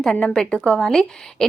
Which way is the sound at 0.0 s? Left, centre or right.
Centre.